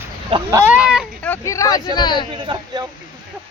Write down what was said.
Okay राजूला. पैशाला लय पीठ घातल्यावर.